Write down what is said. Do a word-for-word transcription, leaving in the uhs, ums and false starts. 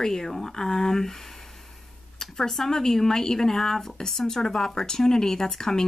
You. Um, for some of you, you might even have some sort of opportunity that's coming.